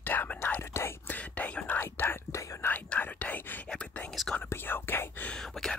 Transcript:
Time of night or day, day or night, day or night, night or day, everything is gonna be okay. We got.